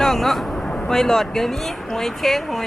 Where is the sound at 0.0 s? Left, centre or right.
Centre.